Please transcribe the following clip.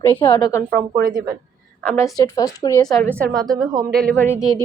রেখে order confirm করে দিবেন। আমরা stayed fast courier সার্ভিসের মাধ্যমে হোম ডেলিভারি দিয়ে দিব।